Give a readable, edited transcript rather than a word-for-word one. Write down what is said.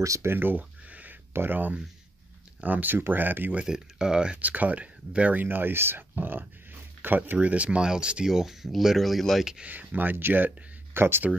Spindle, but I'm super happy with it. It's cut very nice. Cut through this mild steel, literally like my jet cuts through.